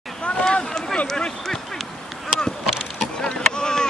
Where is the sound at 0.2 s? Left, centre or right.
Left.